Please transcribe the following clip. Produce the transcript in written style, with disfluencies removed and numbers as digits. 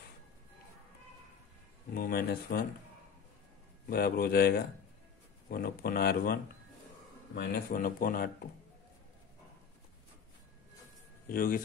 Mu minus one बराबर हो जाएगा 1 upon R1 minus 1 upon R2। ये होगी।